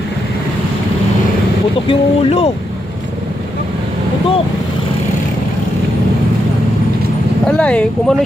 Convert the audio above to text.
Putok yung ulo. Putok. Ala eh, umano.